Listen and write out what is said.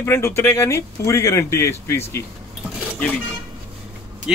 Print उतरेगा नहीं, पूरी गारंटी है इस पीस की। ये लीजिए।